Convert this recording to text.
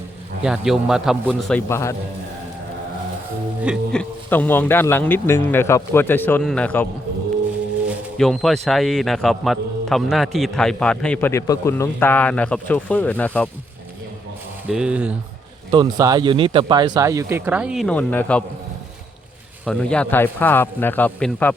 ญาติโยมมาทำบุญใส่บาตร ต้องมองด้านหลังนิดนึงนะครับกลัวจะชนนะครับ โยมพ่อชัยนะครับ มาทำหน้าที่ถ่ายบาตรให้พระเดชพระคุณหลวงตานะครับ โชเฟอร์นะครับ เด้อต้นสายอยู่นี่แต่ปลายสายอยู่ใกล้ๆนนนะครับ ขออนุญาตถ่ายภาพนะครับ เป็นภาพ